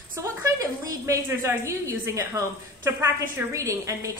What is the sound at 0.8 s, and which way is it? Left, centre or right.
Speech, right.